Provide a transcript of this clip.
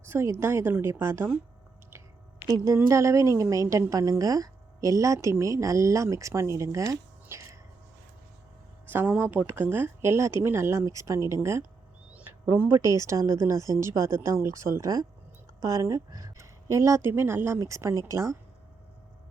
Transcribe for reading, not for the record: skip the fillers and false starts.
So இதுதான் இதனுடைய பதம். இது இந்த அளவே நீங்கள் மெயின்டைன் பண்ணுங்கள். எல்லாத்தையுமே நல்லா மிக்ஸ் பண்ணிவிடுங்க. சமமாக போட்டுக்கோங்க. எல்லாத்தையுமே நல்லா மிக்ஸ் பண்ணிவிடுங்க. ரொம்ப டேஸ்ட்டாக இருந்தது. நான் செஞ்சு பார்த்துட்டு தான் உங்களுக்கு சொல்கிறேன். பாருங்கள், எல்லாத்தையுமே நல்லா மிக்ஸ் பண்ணிக்கலாம்.